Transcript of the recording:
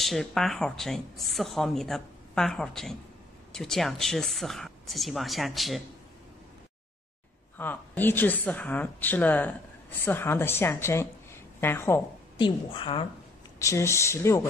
是8号针，4毫米的8号针，就这样织4行，自己往下织。好，1至4行织了4行的下针，然后第5行织16个。